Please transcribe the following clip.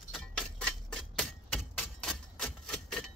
(no speech)